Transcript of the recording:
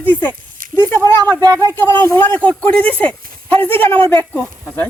দিছে দিছে পরে আমার ব্যাগ রাখতে বলে আমার বোলারে কোট কোটি দিছে। হ্যাঁ, জিগান আমার ব্যাগ কো।